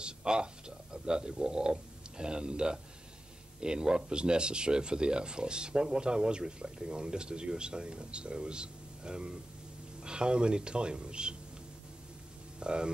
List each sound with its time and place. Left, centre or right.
0.0 s speech: right
12.5 s speech: right